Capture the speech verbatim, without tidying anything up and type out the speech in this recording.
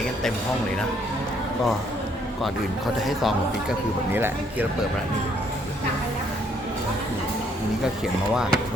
กันเต็มห้องเลยนะ ก็ก่อนอื่นเขาจะให้ซองแบบนี้ก็คือแบบนี้แหละที่เราเปิดมาแล้วนี่ ทีนี้ก็เขียนมาว่า